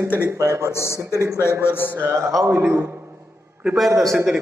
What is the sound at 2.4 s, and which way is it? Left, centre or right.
Speech, right.